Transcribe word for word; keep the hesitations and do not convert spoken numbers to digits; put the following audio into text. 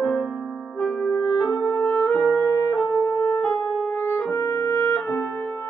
(no speech)